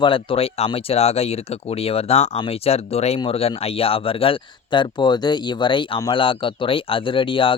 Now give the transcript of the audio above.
வளத்துறை அமைச்சராக இருக்கக்கூடியவர் தான் அமைச்சர் துரைமுருகன் ஐயா அவர்கள். தற்போது இவரை அமலாக்கத்துறை அதிரடியாக.